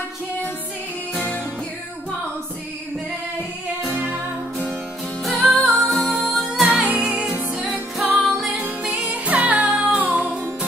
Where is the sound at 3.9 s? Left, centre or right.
Right.